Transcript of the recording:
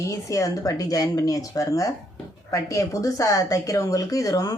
ஈஸியாக வந்து பட்டி ஜாயின் பண்ணியாச்சு பாருங்கள். பட்டியை புதுசாக தைக்கிறவங்களுக்கு இது ரொம்ப